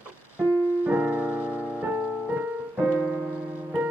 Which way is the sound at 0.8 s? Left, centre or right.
Right.